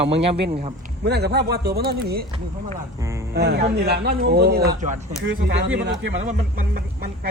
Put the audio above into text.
เมืองยามเว้นครับ มื้อนั้นกับภาพว่าตัวมันนอนอยู่นี่มึงเข้ามาลาด ผมนี่ละนอนอยู่ผมตัวนี้ละ คือสถานที่มันโอเคหมายถึงว่ามันไกล